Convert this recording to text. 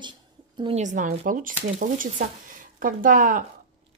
Ну, не знаю, получится, не получится. Когда